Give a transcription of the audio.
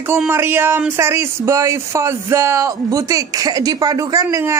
Mariam Series by Faza Boutique dipadukan dengan